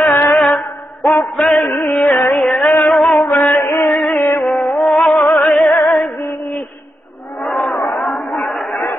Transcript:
فهي يومئذ واهية.